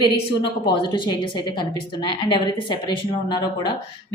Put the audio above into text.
Very soon ఒక positive changes అయితే కనిపిస్తున్నాయి. అండ్ ఎవరైతే సెపరేషన్లో ఉన్నారో కూడా.